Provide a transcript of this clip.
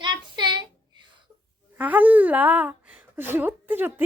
কাটছে। আল্লাহ, সত্যি সত্যি।